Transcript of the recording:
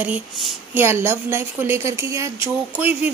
या love life को लेकर के या जो कोई भी।